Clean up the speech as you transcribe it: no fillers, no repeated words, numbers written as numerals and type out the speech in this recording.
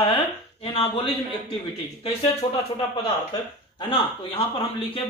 है anabolism activities, कैसे छोटा छोटा पदार्थ है ना। तो यहाँ पर हम लिखे